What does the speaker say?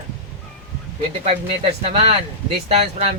25 meters naman. Distance from